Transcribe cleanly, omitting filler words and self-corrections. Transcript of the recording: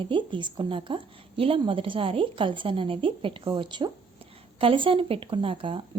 తీసుకున్నాక ఇలా మొదటిసారి కలశాన్ని అనేది పెట్టుకోవచ్చు. కలశాన్ని పెట్టుకున్నాక.